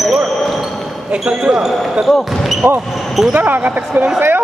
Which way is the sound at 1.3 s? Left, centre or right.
Right.